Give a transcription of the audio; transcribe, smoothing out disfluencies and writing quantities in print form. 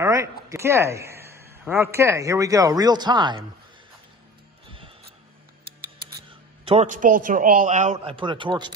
All right, okay, here we go, real time. Torx bolts are all out. I put a Torx